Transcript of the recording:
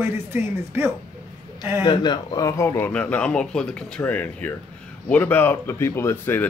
Way this team is built. And now, hold on. Now I'm going to play the contrarian here. What about the people that say that